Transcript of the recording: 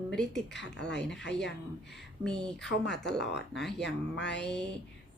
ไม่ได้ติดขัดอะไรนะคะ ยังมีเข้ามาตลอดนะ ยังไม่